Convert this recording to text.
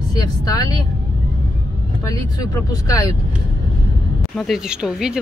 Все встали, полицию пропускают. Смотрите, что увидела.